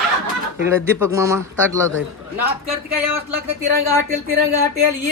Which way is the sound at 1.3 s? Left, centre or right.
Centre.